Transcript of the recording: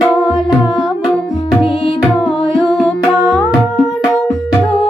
গলাব হৃদয় প্রাণ।